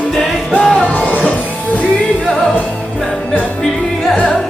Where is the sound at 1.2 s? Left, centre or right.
Left.